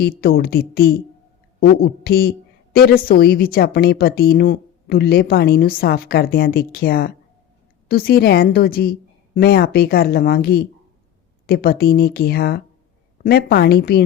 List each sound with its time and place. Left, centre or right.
0.0 s a woman's voice: left